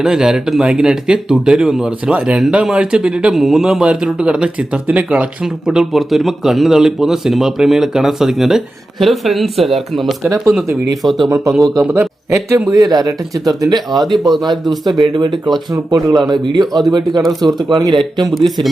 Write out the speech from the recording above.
ലാലേട്ടൻ നായകനെടുത്തിയ തുടരും എന്ന് പറയുന്ന സിനിമ രണ്ടാം ആഴ്ച പിന്നിട്ട് മൂന്നാം വാരത്തിലോട്ട് കടന്ന ചിത്രത്തിന്റെ കളക്ഷൻ റിപ്പോർട്ടുകൾ പുറത്തു വരുമ്പോൾ കണ്ണ് തള്ളിപ്പോകുന്ന സിനിമാ പ്രേമികളെ കാണാൻ സാധിക്കുന്നുണ്ട്. ഹലോ ഫ്രണ്ട്സ്, എല്ലാവർക്കും നമസ്കാരം. അപ്പോൾ ഇന്നത്തെ വീഡിയോ ഫോട്ടോ നമ്മൾ പങ്കുവെക്കാൻ പോകുന്ന ഏറ്റവും പുതിയ ലാലേട്ടൻ ചിത്രത്തിന്റെ ആദ്യ 14 ദിവസത്തെ world wide collection റിപ്പോർട്ടുകളാണ്. Video ആദ്യമായിട്ട് കാണുന്ന സുഹൃത്തുക്കളാണെങ്കിൽ ഏറ്റവും പുതിയ സിനിമ.